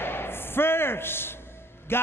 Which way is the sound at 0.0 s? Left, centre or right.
Left.